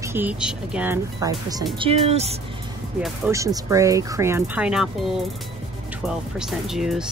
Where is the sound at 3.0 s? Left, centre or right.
Centre.